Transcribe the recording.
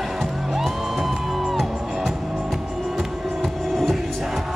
Reach out.